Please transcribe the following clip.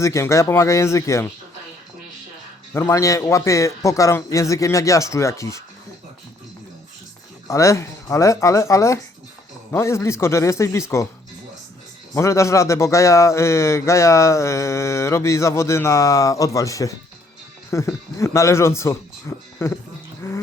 Językiem, Gaja pomaga językiem. Normalnie łapie pokarm językiem jak jaszczur jakiś. Ale. No jest blisko, Jerry, jesteś blisko. Może dasz radę, bo Gaja robi zawody na odwal się. Na leżąco.